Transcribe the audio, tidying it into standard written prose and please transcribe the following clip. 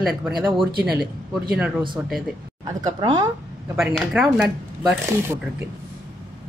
இருக்கு பாருங்க, அதான் original rose water இது. அதுக்கப்புறம் இங்கே பாருங்க, கிரவுண்ட் நட் பர்ஃபி போட்டிருக்கு.